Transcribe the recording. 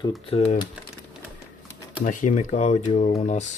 Тут Nahimic Audio у нас.